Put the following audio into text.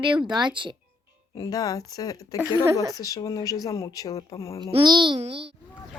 Вдачі. Да, це такі роблокси, що вони вже замучили, по-моєму. Ні, ні.